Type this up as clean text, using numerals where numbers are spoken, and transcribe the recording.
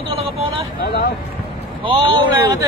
多啦個波啦，好靚啊！